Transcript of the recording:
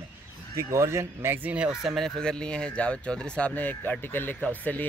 दी guardian magazine है, उससे मैंने फिगर लिए हैं। जावेद चौधरी साहब ने एक आर्टिकल लिखा, उससे लिए।